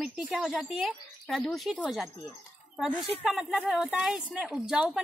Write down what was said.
मिट्टी क्या हो जाती है? प्रदूषित हो जाती है। प्रदूषित का मतलब होता है इसमें उपजाऊपन।